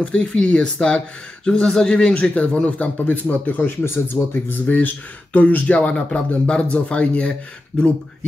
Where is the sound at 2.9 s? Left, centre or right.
Left.